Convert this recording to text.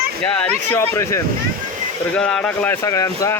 या रिक्षा ऑपरेशन. तर गळ अडकलाय सगळ्यांचा.